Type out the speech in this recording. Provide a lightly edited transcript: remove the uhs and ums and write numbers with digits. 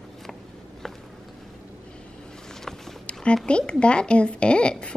I think that is it.